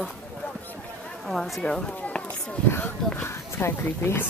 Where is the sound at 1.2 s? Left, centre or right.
Centre.